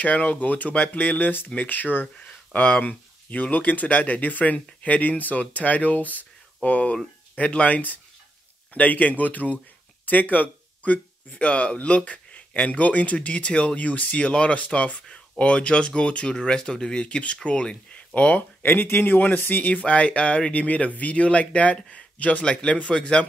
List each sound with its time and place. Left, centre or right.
0.0 s speech: left